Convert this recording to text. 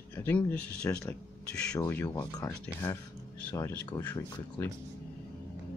I think this is just like to show you what cards they have, so I just go through it quickly.